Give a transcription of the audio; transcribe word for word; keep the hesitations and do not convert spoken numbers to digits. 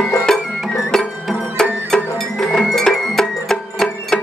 (no speech)